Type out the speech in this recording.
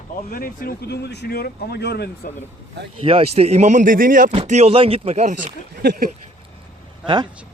Abi ben hepsini okuduğumu düşünüyorum ama görmedim sanırım. Ya işte imamın dediğini yap, gittiği yoldan gitme kardeşim. Ha?